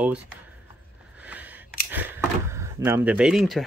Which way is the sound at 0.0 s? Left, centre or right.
Centre.